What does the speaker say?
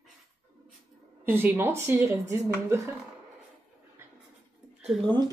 J'ai menti, il reste 10 secondes. T'es vraiment.